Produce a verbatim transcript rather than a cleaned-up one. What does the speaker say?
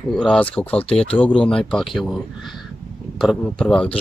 Razlika u kvalitetu je ogromna, ipak je ovo prvak države.